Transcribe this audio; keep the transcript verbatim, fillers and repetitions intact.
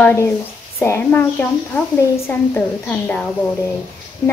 Đều sẽ mau chóng thoát ly sanh tử thành đạo Bồ Đề.